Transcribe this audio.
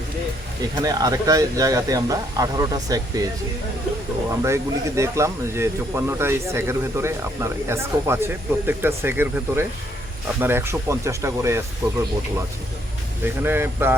এখানে আরেকটা জায়গাতে আমরা 18টা স্যাক পেয়েছি। তো আমরা এগুলিকে দেখলাম যে 54টা এই স্যাকের ভেতরে আপনার অ্যাসকোপ আছে, প্রত্যেকটা স্যাকের ভেতরে আপনার 150টা করে অ্যাসকোপের বোতল আছে। এখানে প্রায়।